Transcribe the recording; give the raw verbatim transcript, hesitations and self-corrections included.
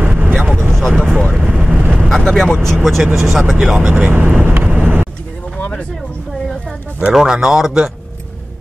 Vediamo cosa salta fuori. Tanto abbiamo cinquecentosessanta chilometri. Ti vedevo muovere. Verona Nord.